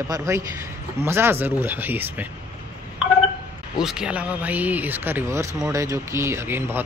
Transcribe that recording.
पर भाई मज़ा ज़रूर है भाई इसमें। उसके अलावा भाई इसका रिवर्स मोड है जो कि अगेन बहुत।